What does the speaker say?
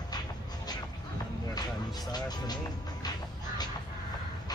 One more time each side for me.